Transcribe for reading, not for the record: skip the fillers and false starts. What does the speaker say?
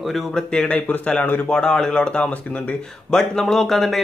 ഒരു പ്രത്യേക ടൈപ്പ് ഒരു സ്ഥലമാണ്. ഒരുപാട് ആളുകൾ അവിടെ താമസിക്കുന്നുണ്ട്. ബട്ട് നമ്മൾ നോക്കാന്നുണ്ടെങ്കിൽ